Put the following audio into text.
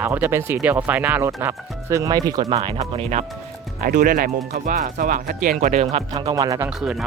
เขาจะเป็นสีเดียวกับไฟหน้ารถนะครับ ซึ่งไม่ผิดกฎหมายนะครับตัวนี้นะครับ ให้ดูได้หลายมุมครับว่าสว่างชัดเจนกว่าเดิมครับทั้งกลางวันและกลางคืนนะครับ